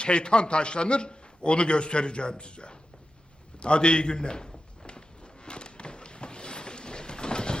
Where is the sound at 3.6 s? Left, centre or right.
Left.